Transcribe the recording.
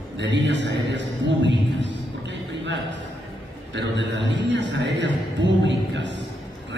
De líneas aéreas públicas, porque hay privadas, pero de las líneas aéreas públicas.